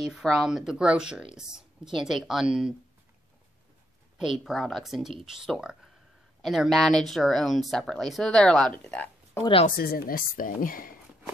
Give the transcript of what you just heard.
From the groceries. You can't take unpaid products into each store. And they're managed or owned separately, so they're allowed to do that. What else is in this thing?